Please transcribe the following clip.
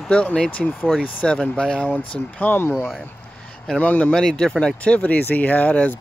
Built in 1847 by Allanson Pomeroy. And among the many different activities he had as